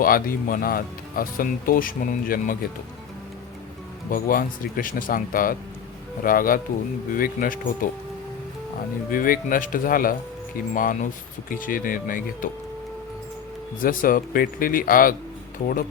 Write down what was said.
आधी मनात असंतोष म्हणून जन्म घेतो. भगवान श्रीकृष्ण सांगतात, रागातून विवेक नष्ट होतो आणि विवेक नष्ट झाला की माणूस चुकीचे निर्णय घेतो. जसं पेटलेली आग थोडं.